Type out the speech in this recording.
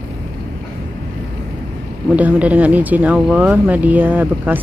Mudah-mudahan dengan izin Allah media bekas